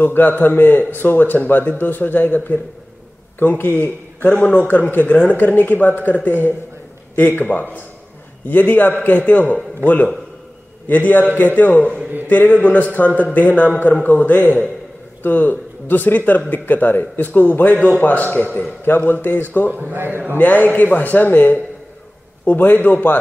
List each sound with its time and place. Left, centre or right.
0.0 s a man's voice: left
10.9 s a man's voice: left
19.7 s a man's voice: right
20.3 s a man's voice: left